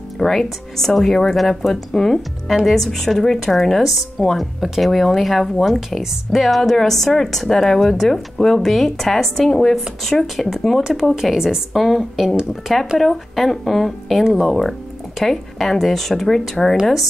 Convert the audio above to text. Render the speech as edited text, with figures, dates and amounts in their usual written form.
Right? So here we're gonna put and this should return us 1. Okay, we only have one case. The other assert that I will do will be testing with two multiple cases, in capital and in lower. Okay, and this should return us